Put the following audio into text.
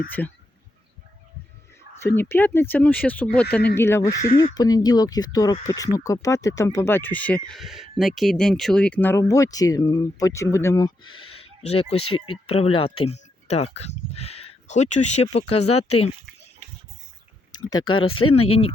Сьогодні п'ятниця, ну ще субота, неділя, вихідні, в понеділок, вівторок почну копати. Там побачу ще, на який день чоловік на роботі, потім будемо вже якось відправляти. Так, хочу ще показати, така рослина, я.